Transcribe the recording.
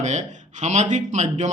সামাজিক মাধ্যম।